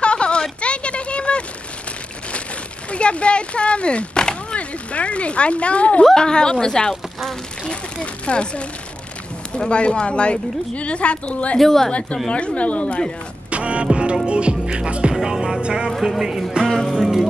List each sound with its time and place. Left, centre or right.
0.0 s a sound: left
2.9 s speech: left
6.1 s a woman's voice: centre
6.9 s speech: centre
7.6 s a woman's voice: left
11.5 s a woman's voice: centre
12.3 s a woman's voice: left
13.5 s music: right
15.1 s music: centre
16.0 s music: centre
16.6 s music: centre
16.9 s music: centre